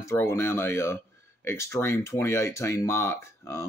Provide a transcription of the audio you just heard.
Throwing in a Extreme 2018 Mach.